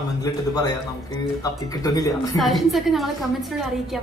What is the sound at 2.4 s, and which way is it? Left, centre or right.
A woman's voice, centre.